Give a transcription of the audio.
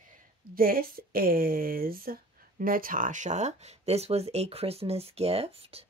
This is Natasha. This was a Christmas gift.